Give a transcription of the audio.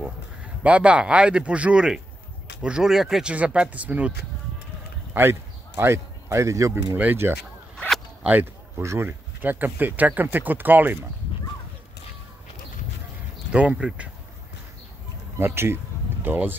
Baba, ajde, požuri. Požuri, ja krećem za 15 minuta. Ajde, ajde, ajde, ljubim u leđa. Ajde, požuri. Čekam te kod kolima. To vam pričam. Znači, dolazi.